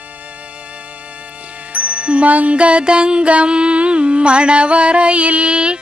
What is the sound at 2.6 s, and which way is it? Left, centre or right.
Music, right.